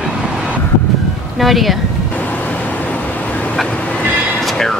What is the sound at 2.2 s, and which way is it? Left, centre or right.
Vehicle, left.